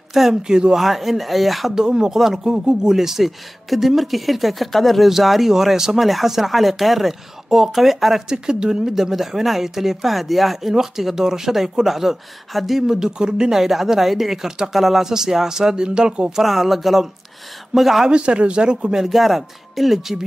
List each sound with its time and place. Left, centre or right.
0.1 s speech: centre
0.4 s speech: centre
0.7 s speech: centre
1.8 s speech: centre
2.4 s speech: centre
8.3 s speech: centre
13.6 s speech: centre
16.3 s speech: centre
18.0 s speech: right
18.9 s speech: centre